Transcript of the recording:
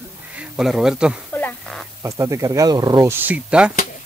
Hola, Roberto. Hola. Bastante cargado. Rosita.